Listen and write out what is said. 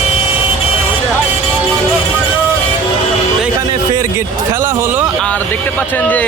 তো এখানে ফের গেট ফেলা হলো। আর দেখতে পাচ্ছেন যে